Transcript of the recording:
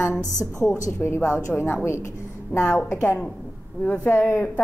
And supported really well during that week. Now, again, we were very,